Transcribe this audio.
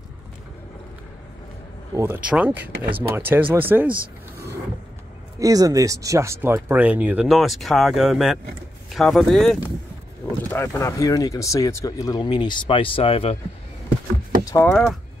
Or the trunk, as my Tesla says. Isn't this just like brand new? The nice cargo mat cover there. We'll just open up here and you can see it's got your little mini space saver tyre.